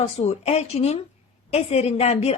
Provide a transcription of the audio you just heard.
Elçi'nin eserinden bir